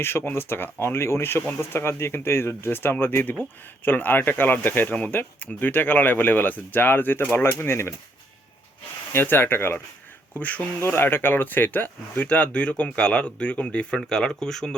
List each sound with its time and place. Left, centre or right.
0.0 s speech: left
9.1 s speech: left
10.3 s speech: left
10.8 s speech: left
14.0 s speech: centre